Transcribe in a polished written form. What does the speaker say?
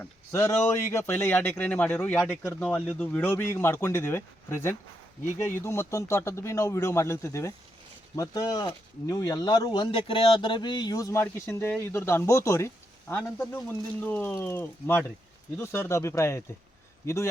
Sir, ಈಗ ಪೈಲೆ 2 ಎಕರೆನೇ ಮಾಡಿರು. 2 ಎಕರ್ದು ನಾವು ಅಲ್ಲಿದ್ದು ವಿಡಿಯೋ ಭೀ ಈಗ ಮಾಡ್ಕೊಂಡಿದ್ದೇವೆ ಪ್ರೆಸೆಂಟ್. ಈಗ ಇದು ಮತ್ತೊಂದು ತೋಟದ ಭೀ ನಾವು ವಿಡಿಯೋ ಮಾಡ್ಲಿತ್ತಿದ್ದೇವೆ. ಮತ್ತು ನೀವು ಎಲ್ಲರೂ 1 ಎಕರೆ ಆದ್ರೆ ಭೀ ಯೂಸ್ ಮಾಡ್ಕಿಸಿಂದೆ ಇದ್ರದ್ದು ಅನುಭವ ತೋರಿ, ಆ ನಂತರ ನೀವು ಮುಂದಿಂದು ಮಾಡಿರಿ. ಇದು ಸರ್ದ ಅಭಿಪ್ರಾಯ ಐತೆ ಇದು.